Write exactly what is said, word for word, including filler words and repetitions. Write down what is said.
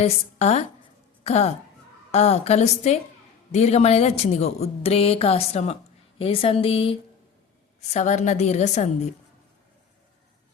Plus అ క అ కలిస్తే దీర్ఘం అనేది వచ్చింది. ఇగో ఉద్రేకాశ్రమ. ఏ సంధి? సవర్ణ దీర్ఘ సంధి.